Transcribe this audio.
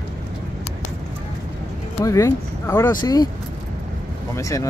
Muy bien, ahora sí. Comencé.